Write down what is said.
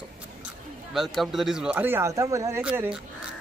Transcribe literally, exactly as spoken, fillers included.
Welcome to the this. अरे हालता मरे, अरे कितें रे?